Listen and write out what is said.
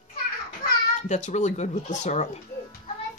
That's really good with the syrup.